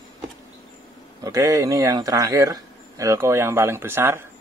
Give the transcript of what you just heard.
Oke, ini yang terakhir, elko yang paling besar.